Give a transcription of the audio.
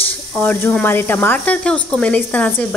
और जो हमारे टमाटर थे उसको मैंने इस तरह से।